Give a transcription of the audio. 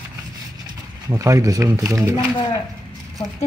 ꯃꯈꯥꯒꯤꯗꯁꯨ ꯑꯗꯨꯝ ꯊꯨꯞꯆꯟꯕꯤꯔꯣ꯫ Number 14.